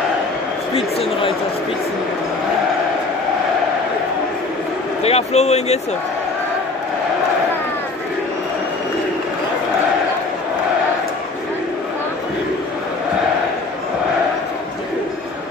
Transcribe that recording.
Spitzenreiter, Spitzenreiter. Digga, Flo, wohin gehst du?